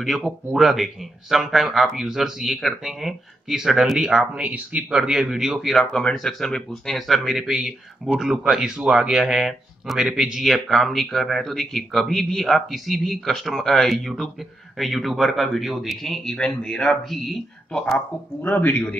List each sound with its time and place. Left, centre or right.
0.0 s speech: centre
4.4 s speech: right
4.9 s speech: centre
6.4 s speech: centre
7.0 s speech: centre
7.5 s speech: centre
10.4 s speech: centre
16.3 s speech: centre
18.4 s speech: left